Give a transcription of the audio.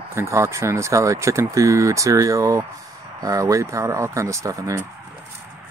Concoction. It's got like chicken food, cereal, whey powder, all kinds of stuff in there.